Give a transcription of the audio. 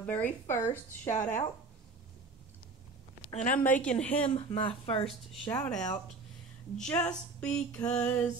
Very first shout out. And I'm making him my first shout out just because.